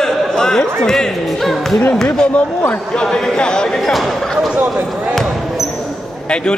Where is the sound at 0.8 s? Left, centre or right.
Centre.